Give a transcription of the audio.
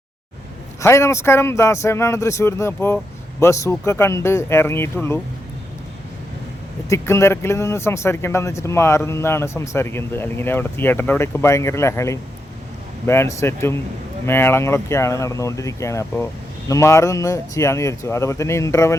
Hi നമസ്കാരം, ദാസേട്ടനാണ് തൃശ്ശൂരിൽ നിന്ന്. അപ്പോൾ ബസൂക്ക കണ്ട് ഇറങ്ങിയിട്ടുള്ളൂ. തിക്കും തിരക്കിൽ നിന്ന് സംസാരിക്കേണ്ടെന്ന് വെച്ചിട്ട് മാറി നിന്നാണ് സംസാരിക്കുന്നത്. അല്ലെങ്കിൽ അവിടെ തിയേറ്ററിന്റെ അവിടെയൊക്കെ ഭയങ്കര ലഹളയും ബാൻഡ് സെറ്റും മേളങ്ങളൊക്കെയാണ് നടന്നുകൊണ്ടിരിക്കുകയാണ്. അപ്പോൾ ഒന്ന് മാറി നിന്ന് ചെയ്യാമെന്ന് വിചാരിച്ചു. അതുപോലെ തന്നെ ഇന്റർവെൽ.